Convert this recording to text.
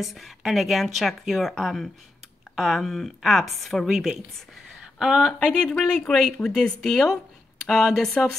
And again, check your apps for rebates. I did really great with this deal. The self